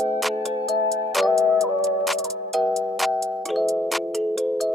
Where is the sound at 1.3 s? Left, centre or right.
Right.